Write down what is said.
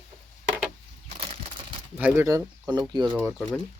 Vibrator condom কীভাবে ব্যবহার করবেন?